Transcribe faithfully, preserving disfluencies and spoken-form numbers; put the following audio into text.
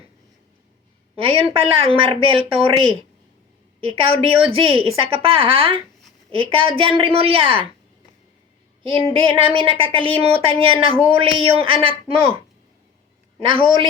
Ngayon pa lang, Marbel Torre. Ikaw, D O J, isa ka pa, ha? Ikaw dyan, Remulla. Hindi namin nakakalimutan yan, nahuli yung anak mo. Nahuli.